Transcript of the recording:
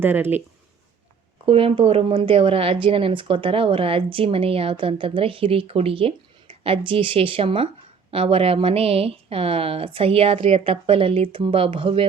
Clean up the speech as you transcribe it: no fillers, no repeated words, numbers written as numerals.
ರಲ್ಲಿ. ಕುವೆಂಪು ಅವರು ಮುಂದೆ ಅವರ ಅಜ್ಜಿನ ನೆನೆಸ್ಕೋತಾರೆ. ಅವರ ಅಜ್ಜಿ ಮನೆ ಯಾವ್ದು ಅಂತಂದರೆ ಹಿರಿಕೊಡಿಗೆ. ಅಜ್ಜಿ ಶೇಷಮ್ಮ ಅವರ ಮನೆ ಸಹ್ಯಾದ್ರಿಯ ತಪ್ಪಲಲ್ಲಿ ತುಂಬ ಭವ್ಯ.